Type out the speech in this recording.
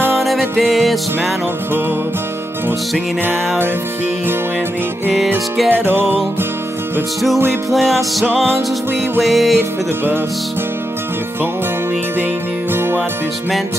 Of a dismantled chord, or singing out of key when the ears get old. But still we play our songs as we wait for the bus. If only they knew what this meant.